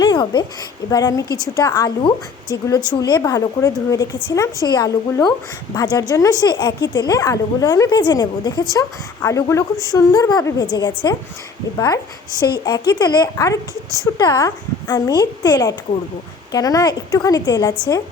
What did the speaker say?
হবে। এবার আমি কিছুটা আলু যেগুলো ছুলে ভালো করে ধুয়ে রেখেছিলাম, সেই আলুগুলো ভাজার জন্য সেই একই তেলে আলুগুলো আমি ভেজে নেব। দেখেছো, আলুগুলো খুব সুন্দরভাবে ভেজে গেছে। এবার সেই একই তেলে আর কিছুটা আমি তেল অ্যাড করব, কেননা একটুখানি তেল আছে।